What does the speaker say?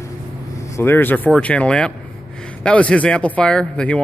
So there's our 4-channel amp. That was his amplifier that he